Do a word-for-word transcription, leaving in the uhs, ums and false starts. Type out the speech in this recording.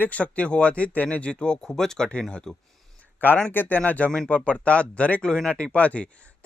શક્તિ હોવાથી તેને જીતવો ખૂબ જ કઠિન હતું, કારણ કે તેના જમીન પર પડતા દરેક લોહીના ટીપાથી.